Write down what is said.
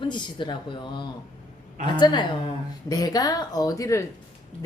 짓이더라고요. 맞잖아요. 내가 어디를.